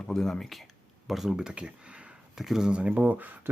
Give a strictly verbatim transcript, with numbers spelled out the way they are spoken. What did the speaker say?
Dynamiki. Bardzo lubię takie, takie rozwiązanie, bo to